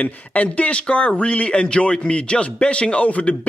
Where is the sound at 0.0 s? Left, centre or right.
Left.